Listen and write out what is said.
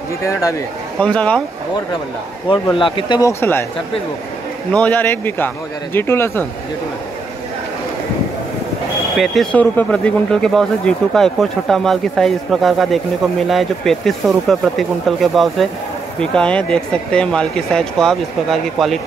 जितेंद्र डाबी। कौन सा गाँव? और बल्ला। और बल्ला। कितने बॉक्स लाए? 26 बॉक्स। 9001 बिका। 9001। G2 लहसुन। G2 लहसुन। 3500 रुपये प्रति क्विंटल के भाव से G2 का एक और छोटा माल की साइज इस प्रकार का देखने को मिला है, जो 3500 रुपये प्रति क्विंटल के भाव से बिका है। देख सकते हैं माल की साइज को आप, इस प्रकार की क्वालिटी।